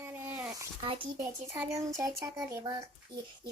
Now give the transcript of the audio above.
아기 돼지 삼형제 책을.